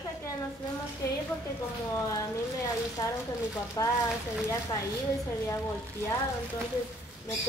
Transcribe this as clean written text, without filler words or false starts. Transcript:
Que nos tuvimos que ir porque como a mí me avisaron que mi papá se había caído y se había golpeado, entonces me